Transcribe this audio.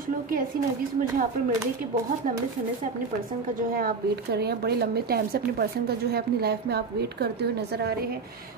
लोग की ऐसी एनर्जीज मुझे यहाँ पर मिल रही है कि बहुत लंबे समय से अपने पर्सन का जो है आप वेट कर रहे हैं, बड़े लंबे टाइम से अपने पर्सन का जो है अपनी लाइफ में आप वेट करते हुए नजर आ रहे हैं।